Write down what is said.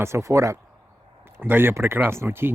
Софора дає прекрасну тінь.